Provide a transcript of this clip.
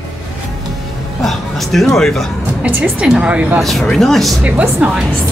Well, that's dinner over. It is dinner over. It's very nice. It was nice.